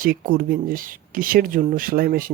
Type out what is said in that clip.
Check করবেন যে কিসের জন্য সেলাই মেশিন।